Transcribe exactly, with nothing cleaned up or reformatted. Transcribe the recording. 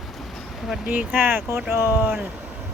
สวัสดีค่ะโค้ชออน